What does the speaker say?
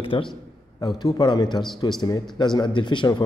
Vectors أو two parameters to estimate. لازم عندي ال Fisher.